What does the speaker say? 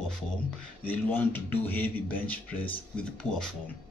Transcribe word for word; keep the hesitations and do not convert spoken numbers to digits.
Form. They'll want to do heavy bench press with poor form.